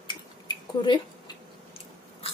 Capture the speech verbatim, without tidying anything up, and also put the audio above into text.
Gurih.